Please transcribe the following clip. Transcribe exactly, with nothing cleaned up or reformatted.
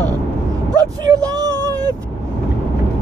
Run for your life!